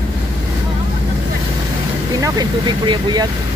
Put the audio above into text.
Tinaw kay tubig buyag.